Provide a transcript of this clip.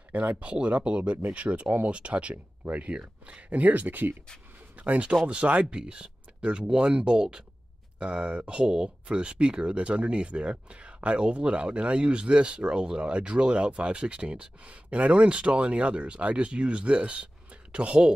And I pull it up a little bit, make sure it's almost touching right here. And here's the key. I install the side piece. There's one bolt hole for the speaker that's underneath there. I oval it out, and I use this, or oval it out, I drill it out 5/16, and I don't install any others. I just use this to hold.